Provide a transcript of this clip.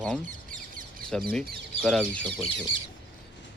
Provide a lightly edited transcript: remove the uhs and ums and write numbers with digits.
Form submit કરાવી શકો છો.